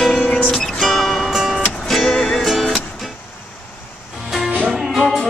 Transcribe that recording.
Come on.